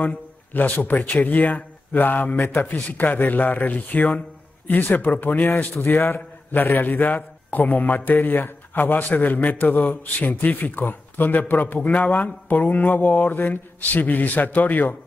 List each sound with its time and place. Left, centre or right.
0.0 s a man's voice: left
5.8 s a man's voice: left